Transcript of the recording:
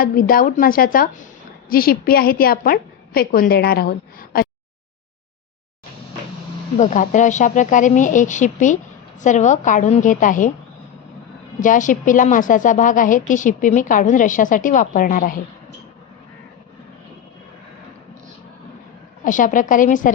Without माशाचा जी शिप्पी आहे ती आपण फेकून देणार आहोत. बघा, तर अशा प्रकारे मी एक शिप्पी सर्व काढून घेत आहे. ज्या शिप्पीला मासाचा भाग आहे ती शिप्पी मी काढून रश्श्यासाठी वापरणार आहे. अशा प्रकारे मी सर्व.